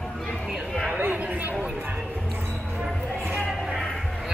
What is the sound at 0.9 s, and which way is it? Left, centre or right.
Speech, right.